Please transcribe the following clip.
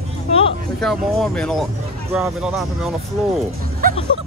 What? They came up behind me and like grabbed me like that, put me on the floor.